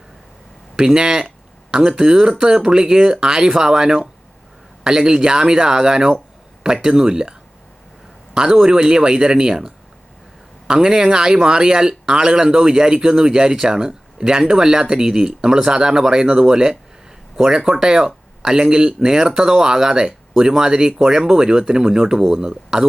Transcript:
പിന്നെ അങ്ങ് തീർത്ത് പുള്ളിക്ക് ആരിഫാവാനോ അല്ലെങ്കിൽ ജാമിത ആകാനോ പറ്റുന്നുമില്ല. അതും ഒരു വലിയ വൈതരണിയാണ്. അങ്ങനെ അങ്ങ് ആയി മാറിയാൽ ആളുകൾ എന്തോ വിചാരിക്കുമെന്ന് വിചാരിച്ചാണ് രണ്ടുമല്ലാത്ത രീതിയിൽ നമ്മൾ സാധാരണ പറയുന്നത് പോലെ കുഴക്കൊട്ടയോ അല്ലെങ്കിൽ നേർത്തതോ ആകാതെ ഒരുമാതിരി കുഴമ്പ് പരുവത്തിന് മുന്നോട്ട് പോകുന്നത്. അത്.